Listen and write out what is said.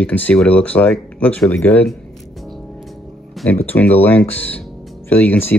You can see what it looks like. Looks really good. In between the links, I feel you can see